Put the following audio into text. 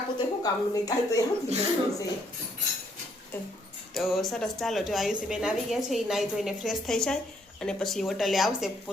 તો શું કામનું નહીં, કાંઈ તો એમ છે. તો સરસ, ચાલો, જો આયુષીબેન આવી ગયા છે, એ નાહી ધોઈને ફ્રેશ થઈ જાય અને પછી હોટલે આવશે.